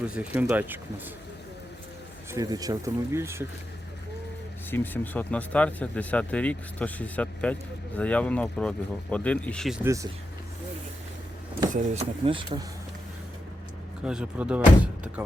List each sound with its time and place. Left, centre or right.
0.0 s speech: centre
2.3 s speech: centre
4.7 s speech: centre
9.8 s speech: centre
11.7 s speech: right
14.0 s speech: centre